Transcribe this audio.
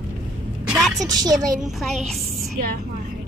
That's a cheerleading place. Yeah, I heard.